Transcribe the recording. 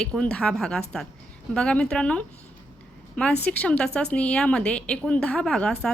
एकूण 10 भाग असतात. बघा मित्रांनो, मानसिक क्षमता चाचणी यामध्ये एकूण 10 भाग असतात.